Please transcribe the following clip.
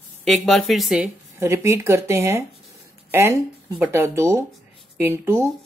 एक बार फिर से रिपीट करते हैं, n/2 into.